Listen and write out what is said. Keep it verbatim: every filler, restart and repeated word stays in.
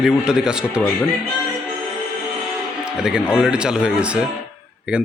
রিমোটটা দিয়ে কাজ করতে পারবেন। দেখেন, অলরেডি চালু হয়ে গেছে। এখান।